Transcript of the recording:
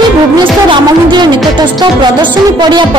ଭୁବନେଶ୍ୱର ରାମ ମନ୍ଦିର ନିକଟସ୍ଥ ପ୍ରଦର୍ଶନୀ ପଡ଼ିଆ।